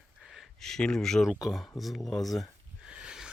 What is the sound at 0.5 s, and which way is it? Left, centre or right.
Speech, centre.